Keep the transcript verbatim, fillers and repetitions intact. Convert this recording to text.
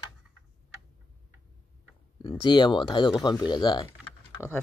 唔知有冇人睇到個分別啊？真係，我睇。